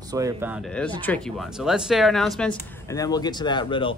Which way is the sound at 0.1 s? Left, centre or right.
Centre.